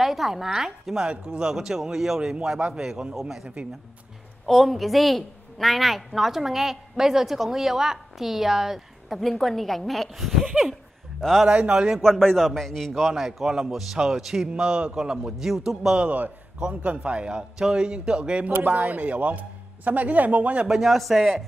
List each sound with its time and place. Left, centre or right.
0.0 s a woman's voice: centre
1.0 s a man's voice: right
2.6 s speech: right
3.2 s a woman's voice: centre
4.5 s a woman's voice: centre
9.2 s a woman's voice: centre
11.4 s speech: right
12.0 s a man's voice: centre
13.5 s a man's voice: centre
14.5 s a man's voice: right; by 16.0 s centre
16.0 s a man's voice: right
18.8 s a man's voice: right
20.6 s a woman's voice: centre